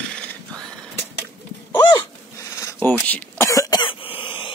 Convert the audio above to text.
Oh! Oh shit.